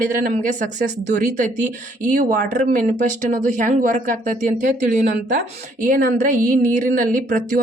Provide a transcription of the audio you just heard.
ನಮಗೆ ಸಕ್ಸಸ್ ದೊರಿತೈತಿ. ಈ water manifest ಅನ್ನೋದು ಹೆಂಗೆ ವರ್ಕ್ ಆಗ್ತೈತಿ ಅಂತ ಹೇಳಿ ತಿಳಿಯೋಣಂತ. ಏನಂದ್ರೆ ಈ ನೀರಿನಲ್ಲಿ ಪ್ರತಿಯೊಂದು.